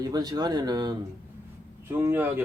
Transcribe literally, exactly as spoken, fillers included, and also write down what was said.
이번 시간에는 중요하게.